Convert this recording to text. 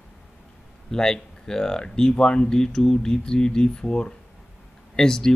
like D1, D2, D3, D4, SD.